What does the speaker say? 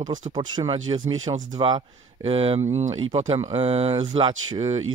Po prostu potrzymać je z miesiąc, dwa i potem zlać i